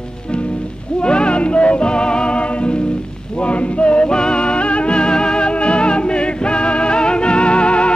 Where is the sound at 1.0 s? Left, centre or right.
Left.